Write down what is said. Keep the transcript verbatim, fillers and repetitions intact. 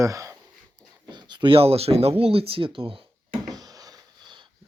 Стояла ще й на вулиці, то.